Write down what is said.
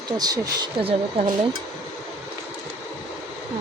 এটা শেষ হয়ে যাবে তাহলে।